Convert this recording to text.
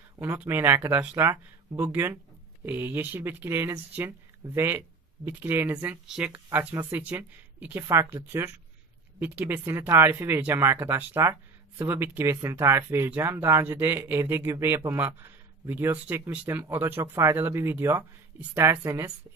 Unutmayın arkadaşlar. Bugün yeşil bitkileriniz için ve bitkilerinizin çiçek açması için iki farklı tür bitki besini tarifi vereceğim arkadaşlar. Sıvı bitki besini tarifi vereceğim. Daha önce de evde gübre yapımı videosu çekmiştim. O da çok faydalı bir video. İsterseniz